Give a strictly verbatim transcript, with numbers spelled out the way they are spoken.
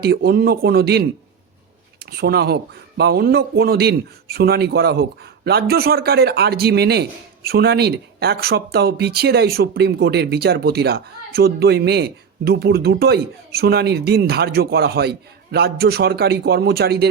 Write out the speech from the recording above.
অন্য কোনো দিন শোনা হোক বা অন্য কোনো দিন শুনানি করা হোক। রাজ্য সরকারের আর্জি মেনে শুনানির এক সপ্তাহ পিছিয়ে দেয় সুপ্রিম কোর্টের বিচারপতিরা। চোদ্দোই মে দুপুর দুটোই শুনানির দিন ধার্য করা হয়। রাজ্য সরকারি কর্মচারীদের।